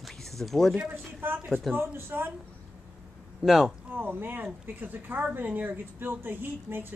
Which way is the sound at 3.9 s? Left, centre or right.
Right.